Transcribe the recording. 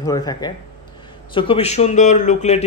ধরে থাকে। সো খুবই সুন্দর লুকলেট।